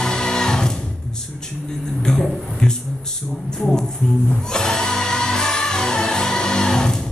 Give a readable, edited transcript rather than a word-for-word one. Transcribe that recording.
Been searching in the dark, your sweat soaking through the floor.